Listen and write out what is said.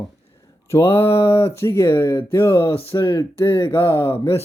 좋아지게 되었을 때가 몇